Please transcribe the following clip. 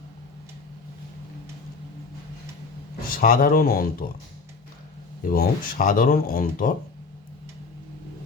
সাধারণ অন্তর এবং সাধারণ অন্তর।